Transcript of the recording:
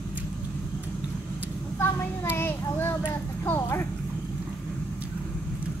For some reason I ate a little bit of the core.